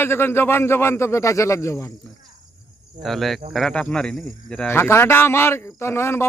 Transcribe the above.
যখন জবান জবান তো বেটা ছেলের জবান। তাহলে কাড়াটা আপনারই নাকি যেটা? হ্যাঁ, কাড়াটা আমার তো নয়ন বাবু।